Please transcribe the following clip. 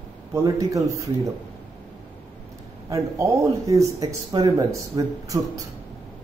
Political freedom and all his experiments with truth.